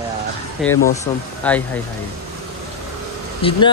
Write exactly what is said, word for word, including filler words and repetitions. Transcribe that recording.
यार ये मौसम, हाय हाय हाय। जितना।